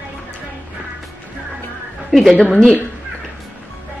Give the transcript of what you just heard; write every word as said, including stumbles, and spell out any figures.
一点都不腻。